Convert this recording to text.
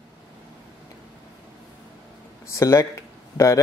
Select direct.